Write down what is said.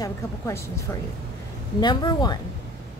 I have a couple questions for you. Number one,